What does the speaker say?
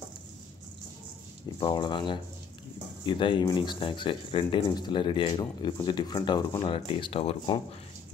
இப்போ அவ்வளோதாங்க. இதுதான் ஈவினிங் ஸ்நாக்ஸு. 2 நிமிஷத்தில் ரெடி ஆயிரும். இது கொஞ்சம் டிஃப்ரெண்ட்டாகவும் இருக்கும், நல்லா டேஸ்ட்டாகவும் இருக்கும்.